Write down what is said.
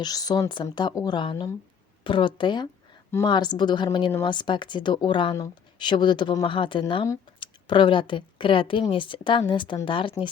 Сонцем та Ураном. Проте Марс буде в гармонійному аспекті до Урану, що буде допомагати нам проявляти креативність та нестандартність.